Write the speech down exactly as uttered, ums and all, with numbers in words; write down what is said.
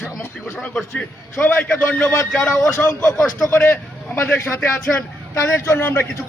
সমাপ্তি ঘোষণা করছি। সবাইকে ধন্যবাদ, যারা অসংখ্য কষ্ট করে আমাদের সাথে আছেন, তাদের জন্য আমরা কিছু।